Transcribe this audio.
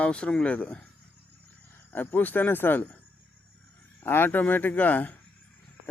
అవసరం లేదు, అవి పూస్తేనే చాలు, ఆటోమేటిక్గా.